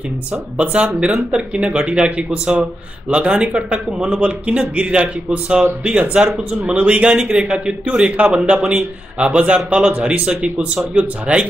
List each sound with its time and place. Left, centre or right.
0.6 s speech: centre